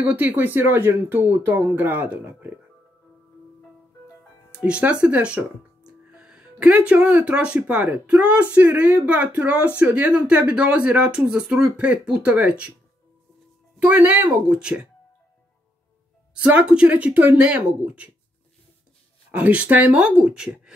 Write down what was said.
Nego ti koji si rođen tu u tom gradu, na primjer. I šta se dešava? Kreće ona da troši pare. Troši riba, troši, odjednom tebi dolazi račun za struju 5 puta veći. To je nemoguće. Svako će reći to je nemoguće. Ali šta je moguće?